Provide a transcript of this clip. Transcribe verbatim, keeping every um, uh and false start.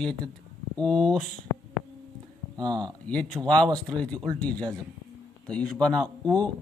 ییٚتٮ۪تھ اوس، ییٚتہِ چھُ واوس ترٲیِتھ یہِ اُلٹی جزم، تہٕ یہِ چھُ بنان اُ۔